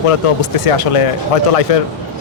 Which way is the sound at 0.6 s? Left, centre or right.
Left.